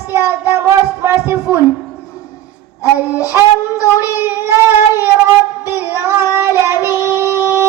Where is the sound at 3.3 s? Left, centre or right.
Right.